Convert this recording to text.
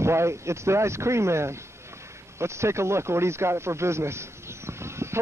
Why, it's the ice cream man. Let's take a look what he's got for business.